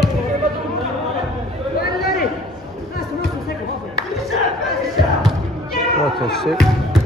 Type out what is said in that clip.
What a sip.